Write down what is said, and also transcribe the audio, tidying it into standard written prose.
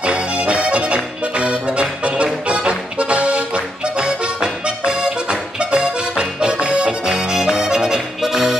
(no speech)